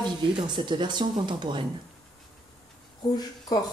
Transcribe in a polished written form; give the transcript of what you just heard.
Ravivé dans cette version contemporaine. Rouge corps.